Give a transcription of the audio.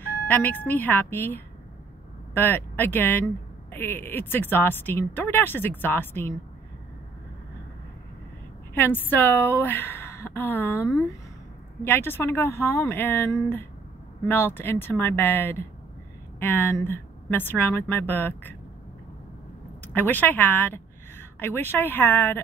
That makes me happy. But again, it's exhausting. DoorDash is exhausting. And so, yeah, I just want to go home and melt into my bed and mess around with my book. I wish I had